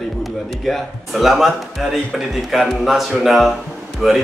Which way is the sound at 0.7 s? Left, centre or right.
Centre.